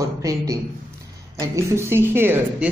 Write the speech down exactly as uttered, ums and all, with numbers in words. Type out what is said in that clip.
printing. And if you see here, this